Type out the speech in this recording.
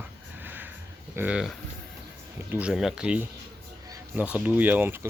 Дуже м'який. На ходу я вам скажу.